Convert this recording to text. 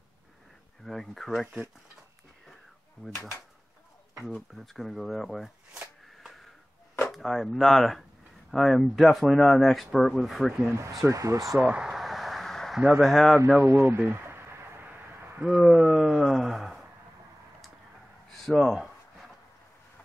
Maybe I can correct it with the loop, but it's going to go that way. I am definitely not an expert with a freaking circular saw. Never have, never will be. So.